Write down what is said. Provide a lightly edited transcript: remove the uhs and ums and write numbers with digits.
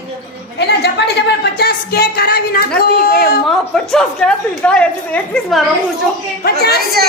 એના ઝપાટી ઝપાટી 50K કરાવી નાખો. નથી એ માં 50 ક્યાંથી થાય? હજી તો 21 માં રમું છું. 50.